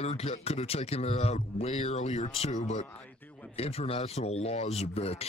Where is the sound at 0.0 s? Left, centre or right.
Left.